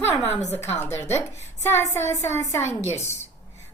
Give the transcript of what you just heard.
Parmağımızı kaldırdık. Sen, sen, sen, sen gir.